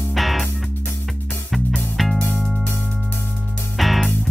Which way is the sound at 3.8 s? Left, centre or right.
Centre.